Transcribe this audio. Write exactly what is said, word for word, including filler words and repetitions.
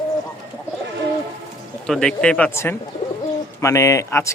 তো দেখতেই পাচ্ছেন, মানে আজকে।